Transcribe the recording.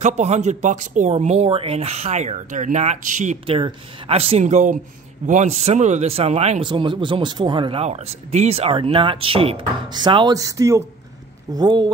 Couple hundred bucks or more and higher. They're not cheap. I've seen go one similar to this online was almost $400. These are not cheap. Solid steel roll.